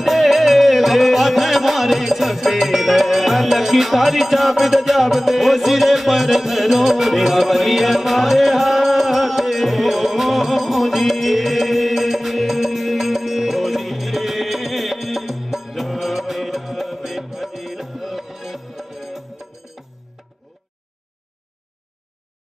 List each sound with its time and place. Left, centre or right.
0.0 s music: centre